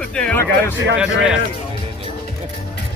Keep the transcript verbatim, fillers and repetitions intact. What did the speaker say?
I gotta see Andreas.